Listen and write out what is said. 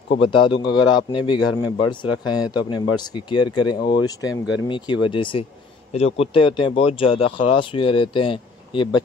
आपको बता दूंगा, अगर आपने भी घर में बर्ड्स रखे हैं तो अपने बर्ड्स की केयर करें। और इस टाइम गर्मी की वजह से ये जो कुत्ते होते हैं बहुत ज़्यादा ख़राश हुए रहते हैं। ये।